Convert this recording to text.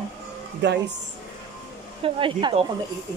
Guys, dito ako naiinis.